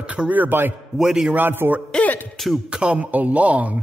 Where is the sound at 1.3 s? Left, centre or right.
Right.